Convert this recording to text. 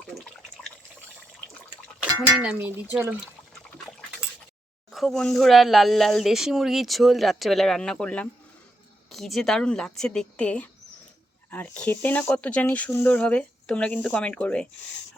এখনই নামিয়ে দিই, চলো। দেখো বন্ধুরা, লাল লাল দেশি মুরগির ঝোল রাত্রেবেলা রান্না করলাম। কি যে দারুণ লাগছে দেখতে, আর খেতে না কত জানি সুন্দর হবে, তোমরা কিন্তু কমেন্ট করবে।